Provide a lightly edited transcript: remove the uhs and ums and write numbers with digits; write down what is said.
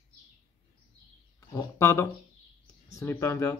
Oh, pardon, ce n'est pas un verbe.